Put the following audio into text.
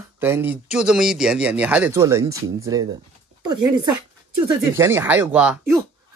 对，你就这么一点点，你还得做人情之类的。到田里摘，就在这。你田里还有瓜？有。